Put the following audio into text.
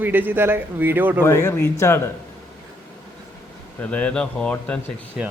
Video ചെയ്താലേ video ഓടുള്ളൂ. ഭയങ്കര റീച്ചാണ്. Pereira hot and സെക്സിയാണ്.